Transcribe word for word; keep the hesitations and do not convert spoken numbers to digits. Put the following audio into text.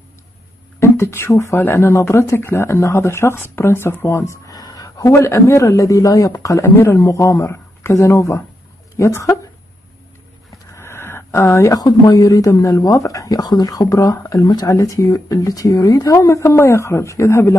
أنت تشوفه لأن نظرتك له أن هذا شخص Prince of Wands، هو الأمير الذي لا يبقى، الأمير المغامر كازانوفا، يدخل آه، يأخذ ما يريده من الوضع، يأخذ الخبرة، المتعة التي التي يريدها، ومن ثم يخرج يذهب إلى.